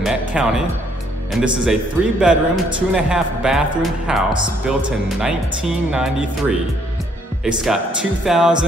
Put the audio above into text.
Gwinnett County. And this is a 3-bedroom, 2.5 bathroom house built in 1993. It's got 2,000.